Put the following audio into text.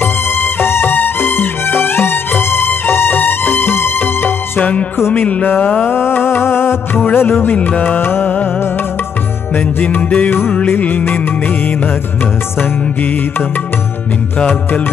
ശംഖുമില്ല കുഴലുമില്ല, നെഞ്ചിന്റെ ഉള്ളിൽ നിന്നീ നഗ്ന സംഗീതം നിൻ കാൽക്കൽ.